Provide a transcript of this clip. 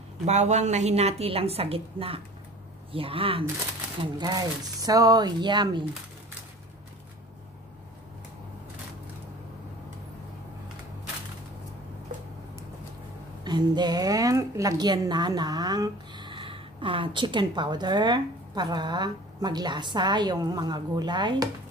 Bawang na hinati lang sa gitna. Yan. Yan guys. So yummy. And then, lagyan na ng chicken powder para maglasa yung mga gulay.